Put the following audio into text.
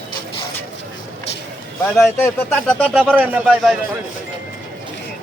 ভাই ভাই, তারটা পারেন না ভাই ভাই।